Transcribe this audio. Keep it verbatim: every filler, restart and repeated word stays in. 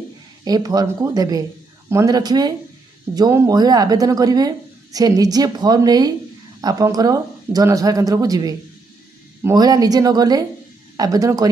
ଏହି ଫର୍ମକୁ ଦେବେ। ମନେ ରଖିବେ, ଯେଉଁ ମହିଳା ଆବେଦନ କରିବେ, ସେ ନିଜେ ଫର୍ମ ନେଇ ଆପଣଙ୍କର ଜନସେବା କେନ୍ଦ୍ରକୁ ଯିବେ। ମହିଳା ନିଜେ ନଗଲେ ଆବେଦନ କରି।